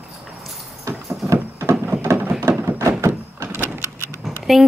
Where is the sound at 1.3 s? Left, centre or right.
Right.